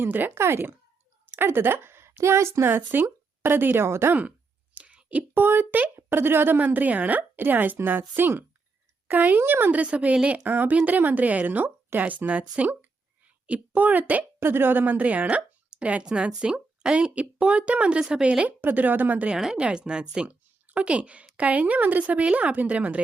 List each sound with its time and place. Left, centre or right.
0.0 s a woman's voice: right
0.3 s a woman's voice: right
3.8 s speech: right
4.1 s a sound: right
5.3 s a woman's voice: right
9.8 s speech: right
14.3 s a woman's voice: right
19.3 s speech: centre
20.2 s a woman's voice: right